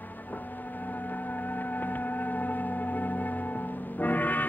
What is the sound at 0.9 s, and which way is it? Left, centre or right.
Music, left.